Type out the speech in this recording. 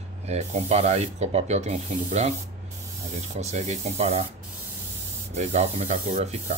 Comparar aí, porque o papel tem um fundo branco, a gente consegue aí comparar legal como é que a cor vai ficar.